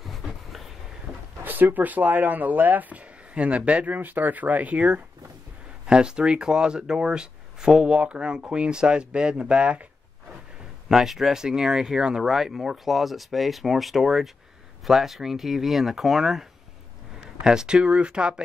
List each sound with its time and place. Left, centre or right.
0.0 s a sound: centre
1.4 s speech: right
10.9 s speech: centre